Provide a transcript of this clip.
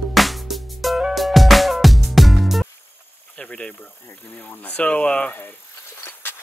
Every day, bro. Here, give me one. So,